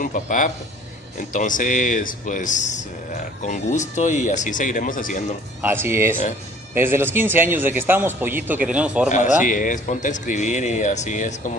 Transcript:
Papá. Entonces, pues, con gusto y así seguiremos haciéndolo. Así es. ¿Eh? Desde los 15 años de que estábamos pollito, que tenemos forma, ¿verdad? Así es, ponte a escribir y así es como.